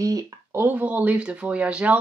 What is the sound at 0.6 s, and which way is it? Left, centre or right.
Speech, right.